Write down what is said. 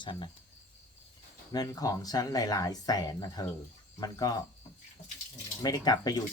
ฉันนะ เงินของฉันหลายๆแสนนะเธอ มันก็ ไม่ได้กลับไปอยู่